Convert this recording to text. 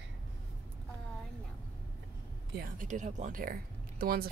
No. Yeah, they did have blonde hair. The ones